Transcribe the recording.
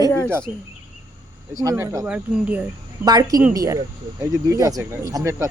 Barking deer. Barking deer. এই যে দুইটা আছে, সামনে একটা।